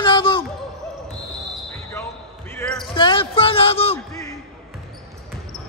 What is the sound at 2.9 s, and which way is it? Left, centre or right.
Speech, centre.